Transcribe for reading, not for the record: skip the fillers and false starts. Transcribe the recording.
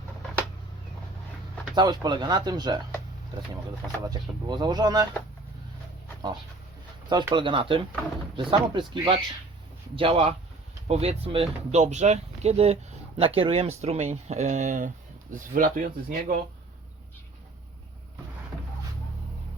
Całość polega na tym, że teraz nie mogę dopasować, jak to było założone. O. Całość polega na tym, że sam opryskiwacz działa, powiedzmy, dobrze, kiedy nakierujemy strumień wylatujący z niego.